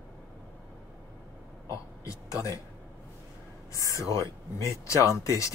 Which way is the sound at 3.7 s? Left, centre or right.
Left.